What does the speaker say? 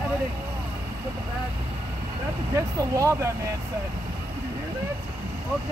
Editing. Put the bag. That's against the law, that man said. Did you hear that? Okay.